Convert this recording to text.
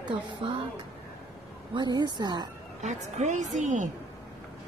The fuck? What is that? That's crazy.